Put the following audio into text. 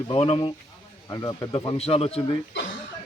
భవనము అండ్ పెద్ద function hall వచ్చింది.